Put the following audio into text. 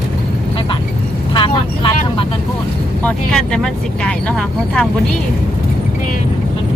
ไปบัตรผ่านทางลานทางบัตรตันโกน พอที่กันแต่มันสิไกลเนาะค่ะเพราะทางบ่ดี แม่น มัน